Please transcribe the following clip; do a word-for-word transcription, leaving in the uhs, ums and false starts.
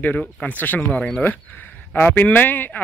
ഒരു കൺസ്ട്രക്ഷൻ എന്ന് പറയുന്നത്. പിന്നെ.